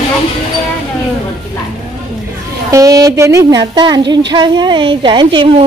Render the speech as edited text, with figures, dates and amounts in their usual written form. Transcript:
Ê, thế này nhà ta ăn trên chơi nhá, chả anh chị mua.